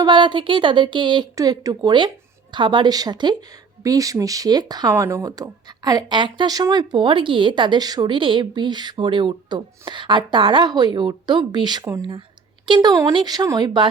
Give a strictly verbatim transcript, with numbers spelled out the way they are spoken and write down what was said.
ছোটবেলা থেকেই তাদেরকে একটু একটু করে খাবারের সাথে বিষ মিশিয়ে খাওয়ানো হতো, আর একটা সময় পর গিয়ে তাদের শরীরে বিষ ভরে উঠত আর তারা হয়ে উঠত বিষকন্যা। কিন্তু অনেক সময়।